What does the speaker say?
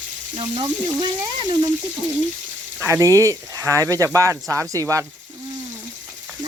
นมนมอยู่มาแล้วนมนมคิดถึง อันนี้หายไปจากบ้าน3-4 วัน อืม